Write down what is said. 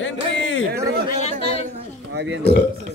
Henry.